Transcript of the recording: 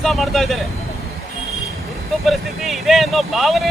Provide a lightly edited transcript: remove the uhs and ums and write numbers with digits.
ಮಾಡ್ತಾ ಇದ್ದಾರೆ. ತುರ್ತು ಪರಿಸ್ಥಿತಿ ಇದೆ ಅನ್ನೋ ಭಾವನೆ.